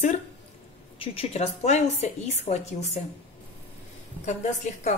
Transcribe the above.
Сыр чуть-чуть расплавился и схватился. Когда слегка